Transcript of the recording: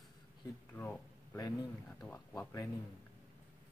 Hydroplaning atau aquaplaning.